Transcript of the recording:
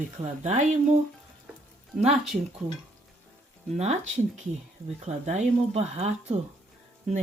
Викладаємо начинку. Начинки викладаємо багато. Не